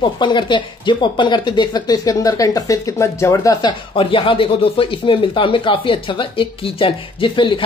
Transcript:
Open करते हैं, zip open करते देख सकते हो इसके अंदर का इंटरफेस कितना जबरदस्त है। और यहाँ देखो दोस्तों इसमें मिलता है हमें काफी अच्छा सा एक की चैन जिसपे लिखा।